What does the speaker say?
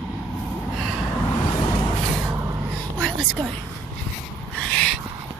Alright, let's go.